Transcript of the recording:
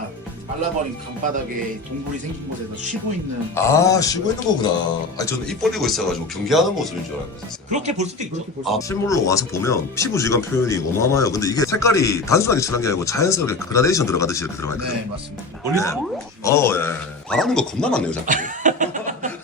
말라버린 강바닥에 동굴이 생긴 곳에서 쉬고 있는. 아, 쉬고 있는 거구나. 아니, 저는 입 벌리고 있어가지고 경계하는 모습인 줄 알고 있었어요. 그렇게 볼 수도 있죠. 아, 실물로 와서 보면 피부 질감 표현이 어마어마해요. 근데 이게 색깔이 단순하게 칠한 게 아니고 자연스럽게 그라데이션 들어가듯이 이렇게 들어가 있거든요. 네, 맞습니다. 멀리서 예. 예. 바라는 거 겁나 많네요, 자꾸.